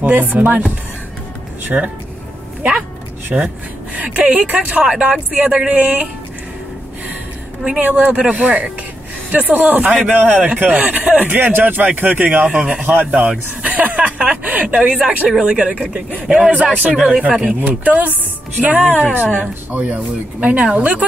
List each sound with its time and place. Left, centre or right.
0.0 s speech: right
1.7 s speech: right
3.3 s speech: right
7.8 s speech: right
12.5 s speech: right
12.8 s speech: right
15.0 s speech: centre
15.4 s speech: right
17.6 s speech: right